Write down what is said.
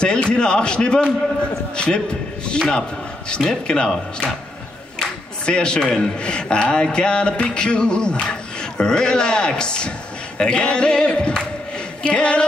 Zelt hinne ach schnippe. Schnipp, schnapp, schnipp, genau, schnapp. Sehr schön. I gotta be cool, relax, get hip, get